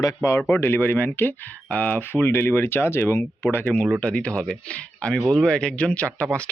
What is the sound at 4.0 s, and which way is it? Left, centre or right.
Speech, left.